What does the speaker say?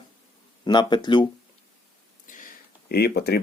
на петлю. І потрібно.